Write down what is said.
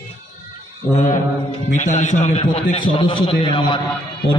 ও মিতালি সংঘের প্রত্যেক সদস্যদের আমার।